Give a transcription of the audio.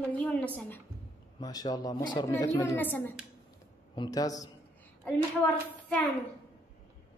مليون نسمة. ما شاء الله، مصر 100 مليون نسمة. ممتاز. المحور الثاني.